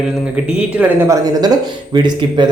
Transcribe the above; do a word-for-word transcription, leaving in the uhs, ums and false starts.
നിങ്ങൾക്ക് ഡീറ്റെയിൽ ആയിട്ട് തന്നെ പറഞ്ഞു തരുന്നുണ്ട്. വീഡിയോ സ്കിപ്പ് ചെയ്ത്.